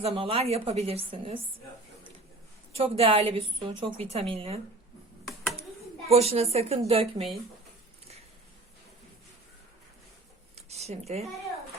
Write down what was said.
Egzamalar yapabilirsiniz. Çok değerli bir su, çok vitaminli. Boşuna sakın dökmeyin. Şimdi.